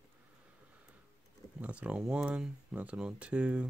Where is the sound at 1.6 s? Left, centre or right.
Centre.